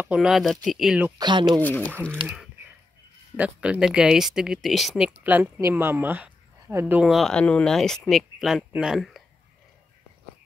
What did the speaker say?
Kunada ti Ilocano. Dakkel na guys, dagito snake plant ni mama. Adu nga ano na snake plant nan.